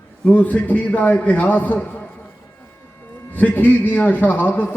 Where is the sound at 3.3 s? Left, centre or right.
Left.